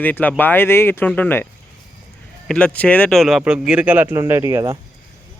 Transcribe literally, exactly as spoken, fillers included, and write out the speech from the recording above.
ఇది ఇట్లా బావిది ఇట్లా ఉంటుండే, ఇట్లా చేదేటోళ్ళు అప్పుడు గిరికలు అట్లా ఉండేవి కదా.